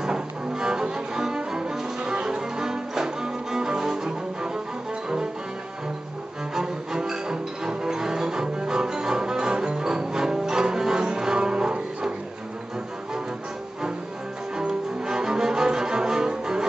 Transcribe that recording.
(no speech)